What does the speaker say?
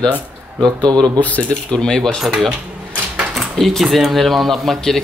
Roktavor'u burst edip durmayı başarıyor. İlk izlenimlerimi anlatmak gerekirse.